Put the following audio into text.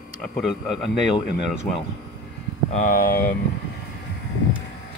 I put a nail in there as well.